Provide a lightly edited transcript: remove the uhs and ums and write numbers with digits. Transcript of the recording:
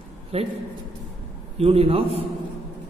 Right? Union of.